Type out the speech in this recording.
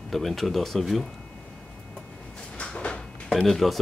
The ventrodorsal view. Ventrodorsal.